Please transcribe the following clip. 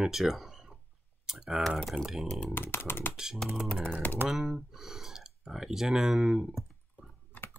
2. Container 1. 이제는.